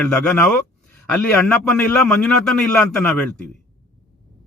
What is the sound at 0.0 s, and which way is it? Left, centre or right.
Speech, centre.